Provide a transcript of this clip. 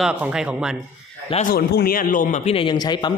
ก็ของใครของมัน แล้วส่วนพรุ่งนี้ลมอ่ะพี่เนยยังใช้ปั๊ม